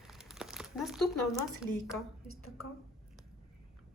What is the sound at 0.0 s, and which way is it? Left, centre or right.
Crumpling, centre.